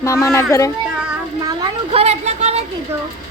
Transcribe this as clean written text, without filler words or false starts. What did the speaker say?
મામાના ઘરે. મામાનું ઘર એટલે કોને કીધું?